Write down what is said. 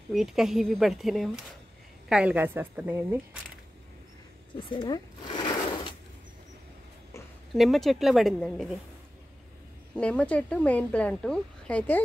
వీటికి ఇవి పడితేనేమో కాయలు కాసేస్తున్నాయండి. చూసారా, నిమ్మ చెట్లో పడిందండి ఇది. నిమ్మ చెట్టు మెయిన్ ప్లాంటు అయితే.